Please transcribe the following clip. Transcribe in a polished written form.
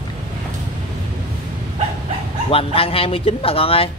Hoành thân 29 bà con ơi.